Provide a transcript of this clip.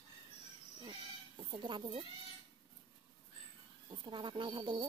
इसे गिरा दीजिए। इसके बाद अपना इधर बिनिए।